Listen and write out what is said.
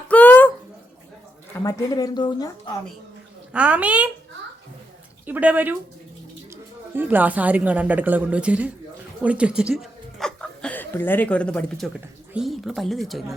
അക്കൂ, ആ മറ്റേന്റെ പേരെന്തോ കുഞ്ഞാ? ആമി, ഇവിടെ വരൂ. ഈ ഗ്ലാസ് ആരും കാണാണ്ട് അടുക്കള കൊണ്ടുവച്ചേര്, ഒളിച്ചു വെച്ചിട്ട് പിള്ളേരെയൊക്കെ ഓരോന്ന് പഠിപ്പിച്ചു നോക്കട്ടെ. ഈ ഇവിടെ പല്ല് തേച്ചോ ഇന്ന്?